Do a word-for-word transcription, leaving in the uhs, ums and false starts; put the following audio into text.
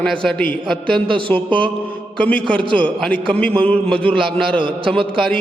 करण्यासाठी अत्यंत सोपं, कमी खर्च आणि कमी मजूर मजूर लागणारं चमत्कारी.